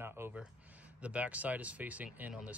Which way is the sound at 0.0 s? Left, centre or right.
Centre.